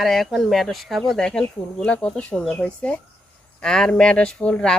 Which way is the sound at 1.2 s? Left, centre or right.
Centre.